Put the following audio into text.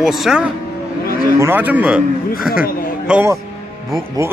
O'zchami? Bunajimmi? Ama bu.